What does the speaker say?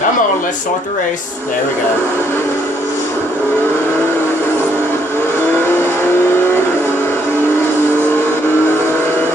Come on, let's start the race. There we go.